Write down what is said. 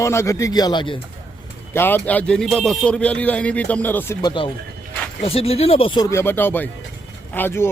ઘટી ગયા લાગે કે આ જેની પર 200 રૂપિયા લીધા એની બી તમને રસીદ બતાવું. રસીદ લીધી ને 200 રૂપિયા, બતાવો ભાઈ. આ જુઓ.